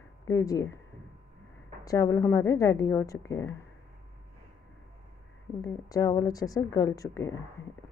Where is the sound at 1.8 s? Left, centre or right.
Centre.